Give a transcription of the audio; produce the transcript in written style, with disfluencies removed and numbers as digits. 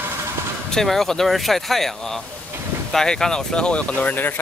这边有很多人晒太阳啊，大家可以看到我身后有很多人在这晒。